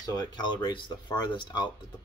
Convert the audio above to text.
So it calibrates the farthest out that the